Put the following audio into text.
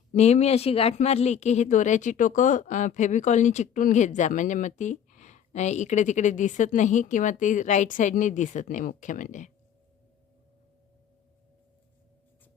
नेहमी अशी गाठ मारली की हे दोऱ्याची टोकं फेविकॉलनी चिकटून घेत जा, म्हणजे मग ती इकडे तिकडे दिसत नाही किंवा ते राईट साईडने दिसत नाही मुख्य म्हणजे.